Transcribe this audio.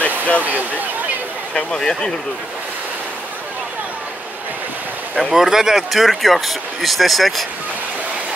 Elektrik aldı geldi. Çakmak yanıyordu. Burada da Türk yok istesek.